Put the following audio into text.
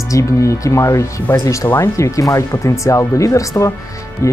Здібні, які мають безліч талантів, які мають потенціал до лідерства і